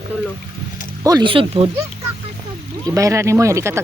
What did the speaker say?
Tulo. Oh, lisod pod. Ibayran nimo ya di ka.